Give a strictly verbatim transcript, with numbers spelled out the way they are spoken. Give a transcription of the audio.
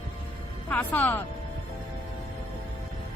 다섯.